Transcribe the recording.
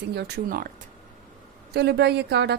Your true north. तो Libra, ये card.